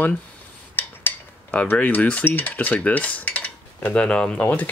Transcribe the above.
Very loosely, just like this. And then I want to